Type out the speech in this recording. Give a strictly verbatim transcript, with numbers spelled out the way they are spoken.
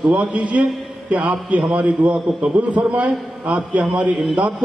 दुआ कीजिए कि आपकी हमारी दुआ को कबूल फरमाए, आपकी हमारी इमदाद को।